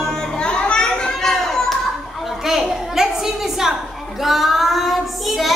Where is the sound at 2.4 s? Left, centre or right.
Centre.